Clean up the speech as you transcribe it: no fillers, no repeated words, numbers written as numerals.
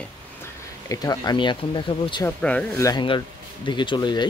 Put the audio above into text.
এটা আমি এখন দেখাবো হচ্ছে আপনার লেহেঙ্গার দিকে চলে যাই।